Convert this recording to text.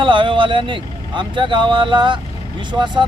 हायवेवाल्यांनी आमच्या गावाला विश्वासात.